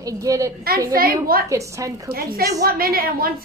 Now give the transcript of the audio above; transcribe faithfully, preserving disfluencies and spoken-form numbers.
And get it. And say what gets ten cookies. And say one minute and one.